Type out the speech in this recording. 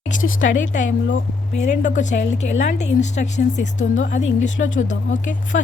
Next study టైంలో parent ఒక చైల్డ్కి ఎలాంటి ఇన్స్ట్రక్షన్స్ ఇస్తుందో అది ఇంగ్లీష్లో చూద్దాం. ఓకే.